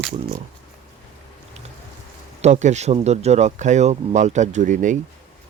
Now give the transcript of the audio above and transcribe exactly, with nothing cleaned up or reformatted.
পূর্ণ। ত্বকের সৌন্দর্য রক্ষায়ও মাল্টার জুড়ি নেই।